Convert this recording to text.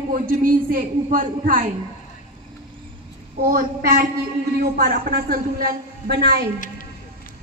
को जमीन से ऊपर उठाएं और पैर की उंगलियों पर अपना संतुलन बनाएं।